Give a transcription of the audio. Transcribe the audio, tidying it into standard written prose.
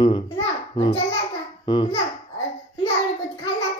ना, और चल रहा था ना, और कुछ खा रहा।